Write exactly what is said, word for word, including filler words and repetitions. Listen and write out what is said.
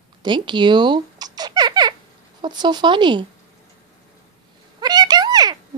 Thank you. What's so funny? What are you doing?